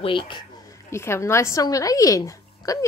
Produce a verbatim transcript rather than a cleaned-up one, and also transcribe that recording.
Week. You can have a nice long lay-in, couldn't